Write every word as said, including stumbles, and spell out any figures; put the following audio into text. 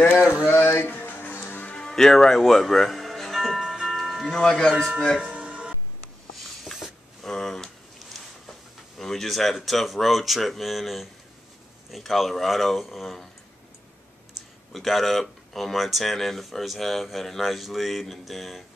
Yeah, right. Yeah, right. What, bruh? You know I got respect. Um, and we just had a tough road trip, man, in, in Colorado. Um, we got up on Montana in the first half, had a nice lead, and then.